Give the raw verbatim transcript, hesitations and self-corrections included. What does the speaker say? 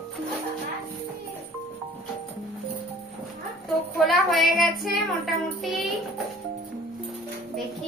তো খোলা হয়ে গেছে মোটামুটি, দেখি।